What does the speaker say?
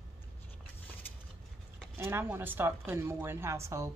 And I want to start putting more in household.